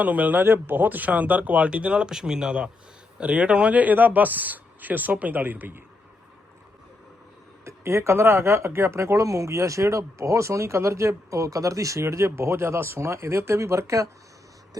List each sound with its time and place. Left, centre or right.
0.0 s speech: right
7.6 s speech: right